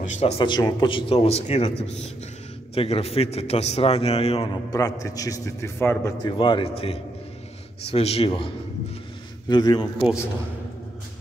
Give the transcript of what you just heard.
Šta, sad ćemo početi ovo skidati, te grafite, ta sranja i ono, prati, čistiti, farbati, variti, sve živo. Ljudi, imam posla.